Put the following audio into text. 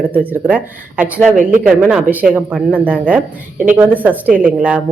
எடுத்து வச்சிருக்கிறேன். ஆக்சுவலாக வெள்ளிக்கிழமை நான் அபிஷேகம் பண்ணந்தாங்க. இன்றைக்கி வந்து சஷ்டி இல்லைங்களா?